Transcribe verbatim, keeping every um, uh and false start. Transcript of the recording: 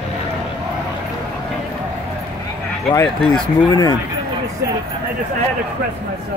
Riot police moving in. I just said it. I just I had to express myself.